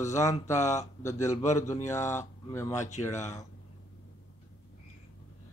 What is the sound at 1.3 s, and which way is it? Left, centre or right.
Speech, left.